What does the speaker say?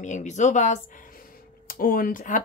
Irgendwie sowas. Und hat